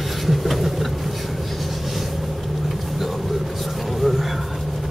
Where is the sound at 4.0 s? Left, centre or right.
Centre.